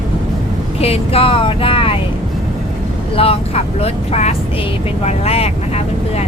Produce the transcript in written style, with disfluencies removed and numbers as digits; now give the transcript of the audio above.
เคนก็ได้ ลองขับรถ Class A เป็นวันแรกนะคะเพื่อนๆ